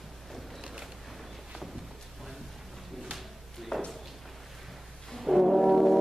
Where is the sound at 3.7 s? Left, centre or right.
Centre.